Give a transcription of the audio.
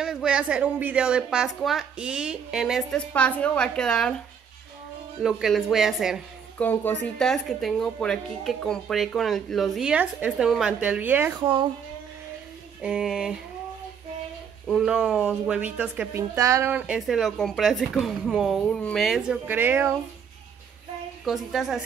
Les voy a hacer un video de Pascua y en este espacio va a quedar lo que les voy a hacer con cositas que tengo por aquí que compré con los días. Este es un mantel viejo, unos huevitos que pintaron. Este lo compré hace como un mes, yo creo. Cositas así.